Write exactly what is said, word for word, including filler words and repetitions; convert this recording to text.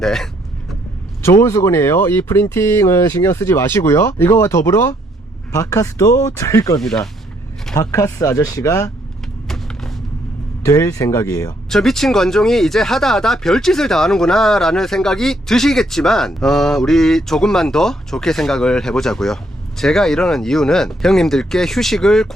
네, 좋은 수건이에요. 이 프린팅은 신경 쓰지 마시고요. 이거와 더불어 박카스도 드릴 겁니다. 박카스 아저씨가 될 생각이에요. 저 미친 관종이 이제 하다 하다 별짓을 다 하는구나 라는 생각이 드시겠지만 어, 우리 조금만 더 좋게 생각을 해보자고요. 제가 이러는 이유는 형님들께 휴식을